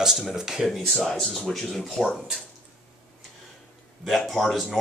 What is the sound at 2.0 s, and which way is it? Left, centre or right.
Speech, centre.